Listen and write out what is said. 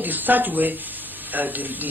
The search wey the